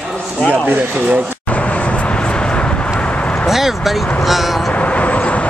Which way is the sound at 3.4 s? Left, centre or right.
Centre.